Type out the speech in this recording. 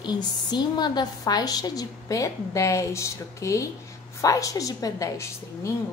Em cima da faixa de pedestre, ok? Faixa de pedestre em